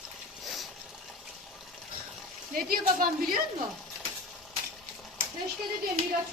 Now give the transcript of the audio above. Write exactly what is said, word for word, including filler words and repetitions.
Ne diyor babam biliyor musun? Keşke de diyor Miraç.